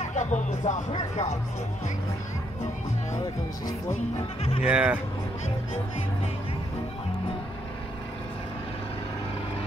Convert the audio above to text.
Back up over the top. Here it comes. I like how he's just floating. Yeah.